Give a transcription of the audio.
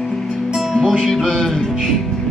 Musi być.